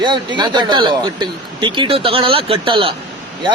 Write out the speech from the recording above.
ನಾನ್ ಕಟ್ಟಲ್ಲ, ಟಿಕೆಟ್ ತಗೊಳಲ್ಲ, ಕಟ್ಟಲ್ಲ.